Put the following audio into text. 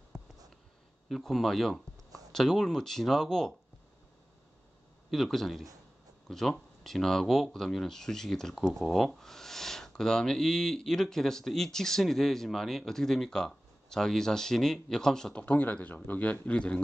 1,0. 자, 요걸 뭐 지나고 이럴 거잖아요, 이리. 그죠? 지나고 그 다음에 이런 수직이 될 거고, 그 다음에 이렇게 됐을 때 이 직선이 돼야지만이 어떻게 됩니까? 자기 자신이 역함수와 똑 동일하게 되죠. 여기가 이렇게 되는.